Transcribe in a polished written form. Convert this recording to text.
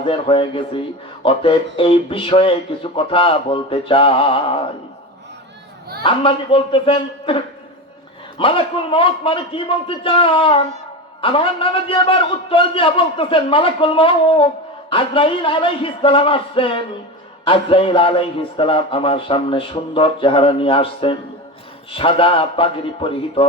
হাজির হয়ে গেছি, অতএব এই বিষয়ে কিছু কথা বলতে চাই। আম্মাজি বলতেছেন, মালাকুল মউত মানে কি বলতে চান? আমার নানাজি আবার উত্তর দিয়া বলতেছেন, মালাকুল মউত আজরাইল আলাইহিস সালাম আসছেন। আজরাইল আলাইহিস সালাম আমার সামনে সুন্দর চেহারা নিয়ে আসছেন, সাদা পাগড়ি পরিহিত।